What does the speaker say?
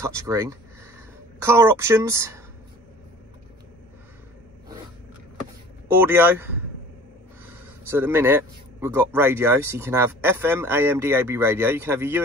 Touchscreen. Car options. Audio. So at the minute, we've got radio, so you can have FM, AM, DAB radio. You can have your